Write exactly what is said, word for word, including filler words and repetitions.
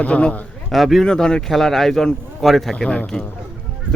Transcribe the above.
জন্য আহ, বিভিন্ন ধরনের খেলার আয়োজন করে থাকেন আর কি। হ্যাঁ।